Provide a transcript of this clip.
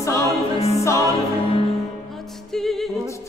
Salve, salve, ad te.